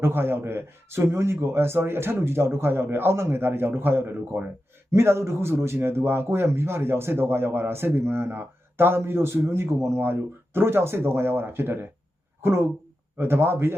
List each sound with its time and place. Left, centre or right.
0.0 s speech: right